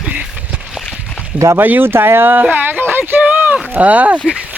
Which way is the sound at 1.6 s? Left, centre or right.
Right.